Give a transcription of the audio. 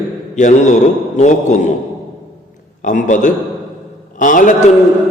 യൻളുറു നോക്കുന്നു. 50. ആലത്തുൻ.